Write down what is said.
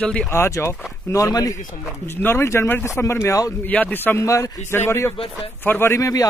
जल्दी आ जाओ। नॉर्मली जनवरी दिसंबर में आओ, या दिसंबर जनवरी फरवरी में भी।